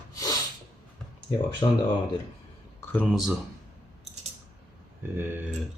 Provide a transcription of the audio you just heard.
Yavaştan devam edelim. Kırmızı.